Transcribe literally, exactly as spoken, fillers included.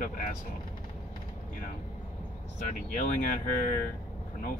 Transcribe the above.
Up asshole. You know, started yelling at her for no.